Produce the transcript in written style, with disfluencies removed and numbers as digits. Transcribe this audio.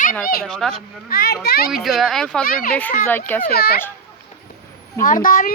Arkadaşlar. Bu videoya en fazla 500 like gelse yeter. Bizim Arda abi.